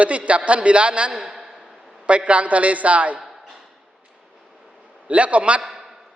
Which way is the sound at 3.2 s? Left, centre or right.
Centre.